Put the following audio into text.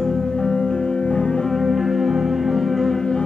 (no speech)